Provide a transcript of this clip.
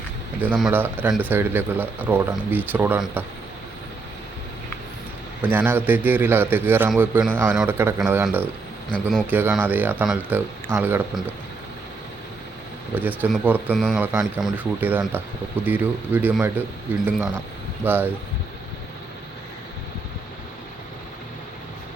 ഇത് നമ്മുടെ രണ്ട് സൈഡിലേക്കുള്ള റോഡാണ്, ബീച്ച് റോഡാണ് കേട്ടോ. അപ്പോൾ ഞാൻ അകത്തേക്ക് കയറിയില്ല. അകത്തേക്ക് കയറാൻ പോയപ്പോഴാണ് അവനവിടെ കിടക്കണത് കണ്ടത്. നിങ്ങൾക്ക് നോക്കിയാൽ കാണാതെ ആ തണലത്ത് ആൾ കിടപ്പുണ്ട്. അപ്പോൾ ജസ്റ്റ് ഒന്ന് പുറത്തുനിന്ന് നിങ്ങളെ കാണിക്കാൻ വേണ്ടി ഷൂട്ട് ചെയ്തതാണ് കേട്ടോ. അപ്പോൾ പുതിയൊരു വീഡിയോ ആയിട്ട് വീണ്ടും കാണാം. ബായ്.